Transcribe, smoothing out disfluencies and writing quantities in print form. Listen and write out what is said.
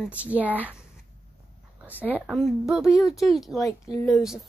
yeah, that's it. But we would do like loads of